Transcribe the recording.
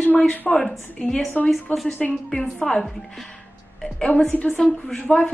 Mais forte. E é só isso que vocês têm que pensar, porque é uma situação que vos vai